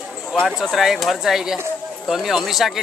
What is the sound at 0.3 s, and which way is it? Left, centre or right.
Speech, centre.